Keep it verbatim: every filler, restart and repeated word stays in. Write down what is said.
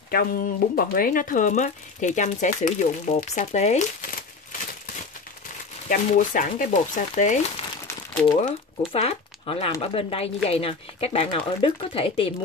Trong bún bò Huế nó thơm á, thì Trâm sẽ sử dụng bột sa tế. Trâm mua sẵn cái bột sa tế của của Pháp, họ làm ở bên đây như vậy nè. Các bạn nào ở Đức có thể tìm.